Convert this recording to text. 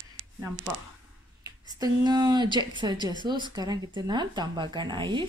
Nampak? Setengah jug saja. So sekarang kita nak tambahkan air.